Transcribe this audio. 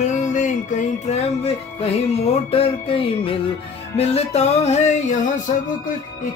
Building, कहीं tramway, कहीं motor, कहीं मिल, मिलता है यहाँ सब कुछ।